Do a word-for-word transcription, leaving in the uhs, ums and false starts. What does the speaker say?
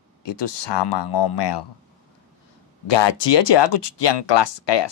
Itu sama ngomel. Gaji aja aku yang kelas kayak.